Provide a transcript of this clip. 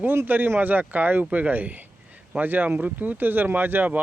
जगून तरी माझा काय उपयोग आहे? माझ्या मृत्यूत जर माझ्या.